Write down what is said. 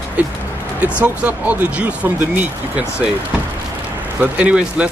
It soaks up all the juice from the meat, you can say. But anyways, let's